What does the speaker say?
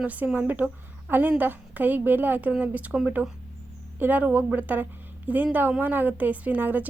ನರಸಿಂಹ ಅಂದ್ಬಿಟ್ಟು ಅಲ್ಲಿಂದ ಕೈಗೆ ಬೇಲೆ ಹಾಕಿರೋದನ್ನ ಬಿಚ್ಕೊಂಡ್ಬಿಟ್ಟು ಎಲ್ಲರೂ ಹೋಗ್ಬಿಡ್ತಾರೆ. ಇದರಿಂದ ಅವಮಾನ ಆಗುತ್ತೆ SP Nagaraj.